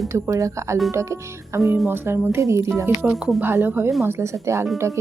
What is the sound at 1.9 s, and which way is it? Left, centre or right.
A woman's voice, right.